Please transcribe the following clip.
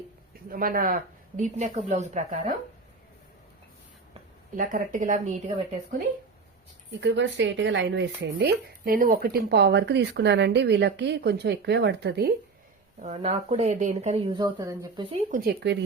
మన deep neck blouse ప్రకారం ఇలా కరెక్ట్గా ఇలా నీట్గా పెట్టేసుకుని ఇక్కడ కూడా స్ట్రైట్గా లైన్ వేసేయండి. నేను 1.25 వరకు తీసుకున్నానండి. వీళ్ళకి కొంచెం ఎక్కువే పడుతుంది, నాకు కూడా దేనికైనా యూజ్ అవుతుంది అని చెప్పేసి కొంచెం ఎక్కువే.